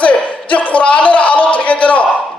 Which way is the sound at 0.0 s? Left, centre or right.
Left.